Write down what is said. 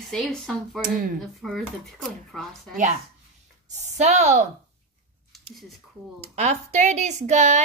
Save some for the pickling process. Yeah. So this is cool. After this, guys.